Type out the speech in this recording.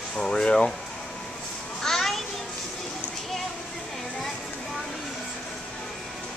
For real? I need to do you can't live in there. That's zombies.